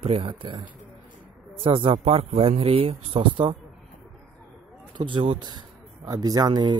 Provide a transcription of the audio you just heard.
Пригати. Це зоопарк в Венгрії, Состо. Тут живуть обезьяны.